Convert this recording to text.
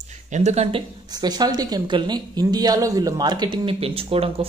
ఎందుకంటే స్పెషాలిటీ కెమికల్ని ఇండియాలో వీళ్ళ మార్కెటింగ్ని పెంచుకోవడం.